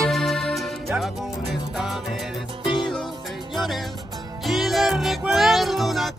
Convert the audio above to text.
Ya con esta me despido, señores, y les recuerdo una